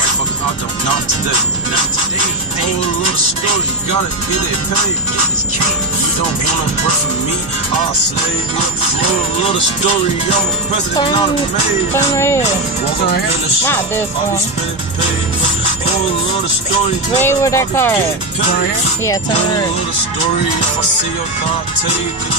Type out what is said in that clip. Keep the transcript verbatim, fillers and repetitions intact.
Fuck, I don't, not today. Not today. Moral of the story, gotta get it paid. Get this cake. You don't wanna work for me, I'll slave you. Moral of the story, I'm a president, not a mayor. Turn right here. Walk up in the shop, Not this I be one. spending paper. Moral of the story, Right where that car at? Right here? Yeah, turn right. Moral of the story, if I see your car, take it.